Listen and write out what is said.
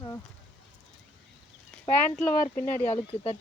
பேண்ட்டில் வர பின்னாடி அழுக்கு.